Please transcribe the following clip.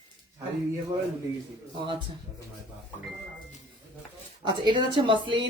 শাড়ি ইয়ে করে ভুলে গেছি। ও আচ্ছা আচ্ছা, এটা যাচ্ছে মাসলিন।